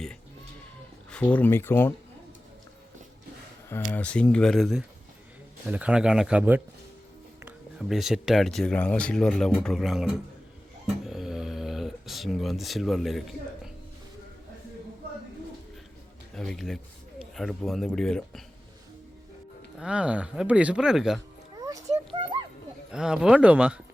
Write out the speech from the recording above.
4 மிக்ரோன் sink வருது. அதில் கணக்கான கபர்ட் அப்படியே செட்டாக அடிச்சிருக்கிறாங்க. சில்வரில் போட்டிருக்கிறாங்க. சிங்க் வந்து சில்வரில் இருக்குது. அவைக்குள்ள அடுப்பு வந்து இப்படி வரும். எப்படி சூப்பராக இருக்கா? அப்போ வேண்டுமா?